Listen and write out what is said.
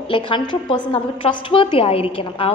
Like 100% നമുക്ക് trust വർത്തി ആയിരിക്കണം. ആ.